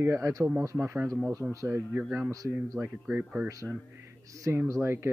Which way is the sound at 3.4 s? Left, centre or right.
Right.